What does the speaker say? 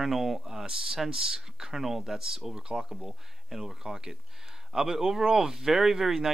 Sense kernel that's overclockable and overclock it. But overall, very, very nice.